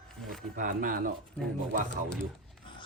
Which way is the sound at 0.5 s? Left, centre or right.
Right.